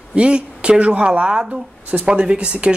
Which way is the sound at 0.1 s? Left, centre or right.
Right.